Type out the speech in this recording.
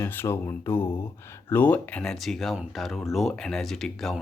ఉంటూ లో ఎనర్జీగా ఉంటారు, లో ఎనర్జెటిక్గా.